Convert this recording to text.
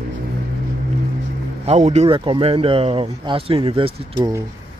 How would you recommend Aston University to